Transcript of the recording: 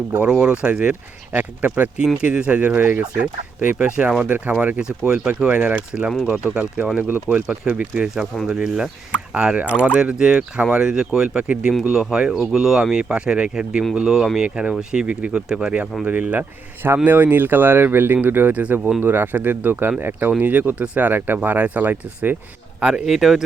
বড় বড় সাইজের, এক একটা প্রায় 3 কেজি সাইজের হয়ে গেছে। তো এই পাশে আমাদের খামারে কিছু কোয়েল পাখিও এনে রাখছিলাম, গতকালকে অনেকগুলো কোয়েল পাখিও বিক্রি হয়েছে আলহামদুলিল্লাহ। আর আমাদের যে খামারে যে কোয়েল পাখির ডিমগুলো হয় ওগুলো আমি পাশে রেখে ডিমগুলো আমি এখানে বসেই বিক্রি করতে পারি আলহামদুলিল্লাহ। সামনে ওই নীল কালারের বিল্ডিং দুটো হইতেছে বন্ধু রাশেদের দোকান, একটা ও নিজে করতেছে আর একটা ভাড়ায় চালাইতেছে। আর এইটা হইতেছে।